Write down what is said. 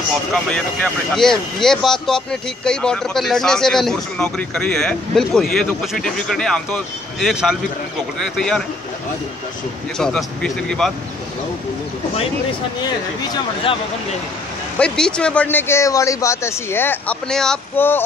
बहुत कम है, ये तो क्या परेशानी। ये बात तो आपने ठीक कही, बॉर्डर पर लड़ने से पहले नौकरी करी है। बिल्कुल। ये तो कुछ भी डिफिकल्ट नहीं, हम तो एक साल भी भुगतने तैयार है। ये तो 10-20 दिन की बात। भाई परेशानी है, बीच में बढ़ जा बंदे। भाई बीच में बढ़ने के वाली बात ऐसी है, अपने आप को।